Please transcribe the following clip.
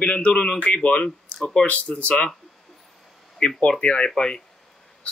Bilang dulo ng cable, of course, dun sa M40 Hi-Fi.